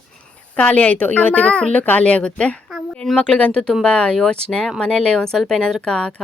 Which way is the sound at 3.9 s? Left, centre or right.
Left.